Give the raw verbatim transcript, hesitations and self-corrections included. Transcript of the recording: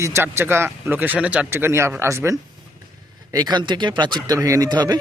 চার চাকা লোকেশানে চার চাকা নিয়ে আসবেন। এইখান থেকে প্রাচীরটা ভেঙে নিতে হবে।